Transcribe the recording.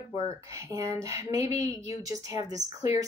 Work, and maybe you just have this clear